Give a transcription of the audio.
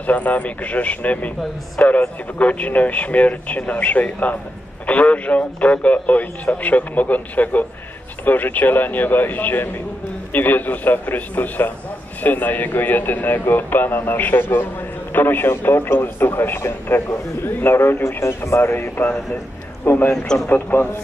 Za nami grzesznymi, teraz i w godzinę śmierci naszej. Amen. Wierzę w Boga Ojca Wszechmogącego, Stworzyciela nieba i ziemi, i w Jezusa Chrystusa, Syna Jego jedynego, Pana naszego, który się począł z Ducha Świętego, narodził się z Maryi Panny, umęczon pod Poncjuszem.